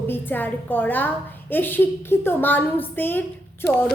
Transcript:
বিচার করা এ শিক্ষিত মানুষদের চরম।